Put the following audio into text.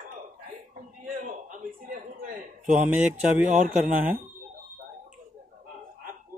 तो हमें एक चाबी और करना है।